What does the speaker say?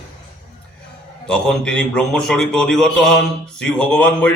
তখন তিনি ব্রহ্মস্বরূপে অধিগত হন। শ্রী ভগবান।